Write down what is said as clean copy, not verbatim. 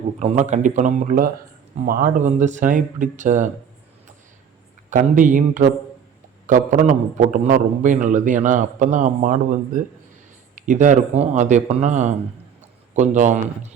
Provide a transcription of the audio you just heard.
கொடுக்குறோம்னா கண்டிப்பான முறையில் மாடு வந்து சினை பிடிச்ச கண்டு ஈன்றக்கப்புறம் நம்ம போட்டோம்னா ரொம்ப நல்லது. ஏன்னா அப்போ தான் மாடு வந்து இதாக இருக்கும். அது எப்படின்னா கொஞ்சம்.